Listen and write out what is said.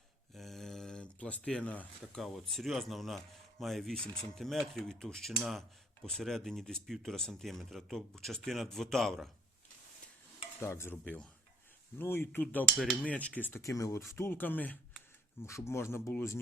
Пластина така от серйозна, вона має 8 см і товщина посередині десь 1,5 см. То частина двотавра. Так зробив. Ну і тут дав перемички з такими от втулками, щоб можна було знімати.